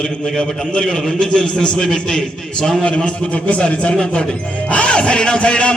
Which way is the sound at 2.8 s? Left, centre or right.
Left.